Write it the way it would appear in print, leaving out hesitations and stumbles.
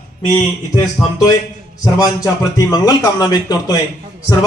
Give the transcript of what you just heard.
मी इथेच थांबतोय. सर्वांच्या प्रती मंगल कामना व्यक्त करतोय. सर्व.